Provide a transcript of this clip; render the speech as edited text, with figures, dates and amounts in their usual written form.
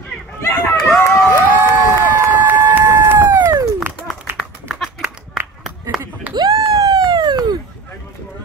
Woo!